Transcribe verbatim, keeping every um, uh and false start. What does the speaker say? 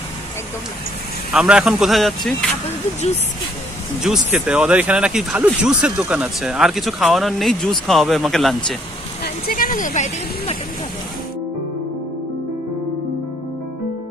একদম না। আমরা এখন কোথায় যাচ্ছি? আপাতত জুস খেতে। জুস খেতে। ওদের এখানে নাকি ভালো জুসের দোকান আছে। আর কিছু খাওয়ানোর নেই, জুস খাওয়াবে আমাকে লাঞ্চে। লাঞ্চে কেন? বাড়িতে গিয়ে মাটন খাবো।